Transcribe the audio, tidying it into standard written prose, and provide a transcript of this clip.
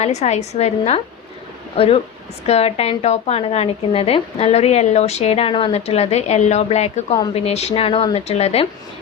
Size വരുന്ന ഒരു skirt and ടോപ്പാണ് കാണിക്കുന്നത്. നല്ലൊരു യെല്ലോ ഷെയ്ഡാണ് വന്നിട്ടുള്ളത്. യെല്ലോ ബ്ലാക്ക് കോമ്പിനേഷനാണ് വന്നിട്ടുള്ളത്.